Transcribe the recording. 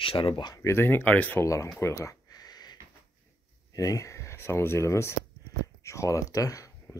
Ishlari bor. Bu yerda aristonlar ham qo'yilgan. Ya'ni sanuzelimiz shu holatda.